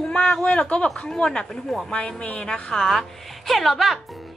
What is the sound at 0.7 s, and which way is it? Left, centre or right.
A woman's voice, left.